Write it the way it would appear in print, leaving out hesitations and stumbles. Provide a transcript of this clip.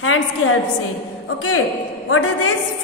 Hands की help से। Okay, what is this?